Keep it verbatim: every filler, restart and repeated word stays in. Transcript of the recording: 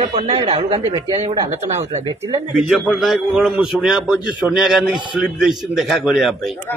ପଟ୍ଟନାୟକ ରାହୁଲ ଗାନ୍ଧୀ ଭେଟିବା ନେଇ ଗୋଟେ ଆଲୋଚନା ହଉଥିଲା, ଭେଟିଲେ ନା? ବିଜୟ ପଟ୍ଟନାୟକ କଣ ମୁଁ ଶୁଣିବାକୁ ପାଉଛି ସୋନିଆ ଗାନ୍ଧୀ ସ୍ଲିପ୍ ଦେଇଛନ୍ତି ଦେଖା କରିବା ପାଇଁ।